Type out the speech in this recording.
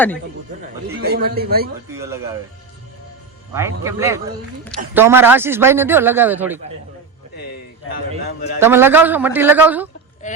તો અમારા આશીષભાઈ ને દો, લગાવે થોડીક. તમે લગાવશો? મટી લગાવશો?